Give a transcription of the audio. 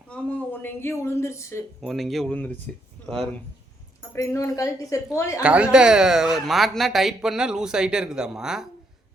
ஆமாங்க, ஒன்று எங்கேயோ விழுந்துருச்சு. ஒன்று இங்கேயே விழுந்துருச்சு பாருங்க. அப்புறம் இன்னொன்று கழட்டி சரி போலி. கழட்ட மாட்டினா டைட் பண்ணால் லூஸ் ஆகிட்டே இருக்குதாம்மா.